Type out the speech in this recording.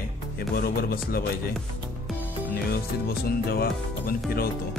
हे बरोबर बसलं पाहिजे आणि व्यवस्थित बसून जेव्हा आपण फिरवतो.